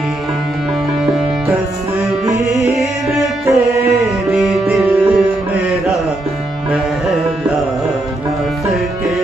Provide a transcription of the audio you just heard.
तस्वीर तेरी दिल मेरा बहला न सके।